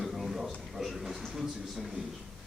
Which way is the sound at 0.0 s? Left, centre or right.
Centre.